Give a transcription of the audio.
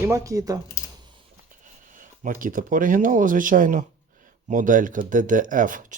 І Makita. Makita по оригіналу, звичайно. Моделька DDF.